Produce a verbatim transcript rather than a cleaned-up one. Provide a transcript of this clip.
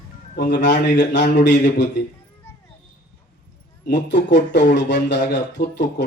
ಒಂದು ನಾಣಿದೆ ನಾಣ್ಣುಡಿ ಇದೆ ಬುದ್ಧಿ. ಮುತ್ತು ಕೊಟ್ಟವಳು ಬಂದಾಗ ತುತ್ತು.